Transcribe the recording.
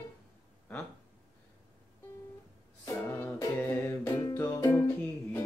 叫ぶとき。